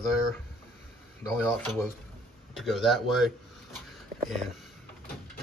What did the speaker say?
There. The only option was to go that way, and